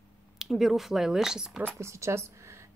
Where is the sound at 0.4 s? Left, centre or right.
Centre.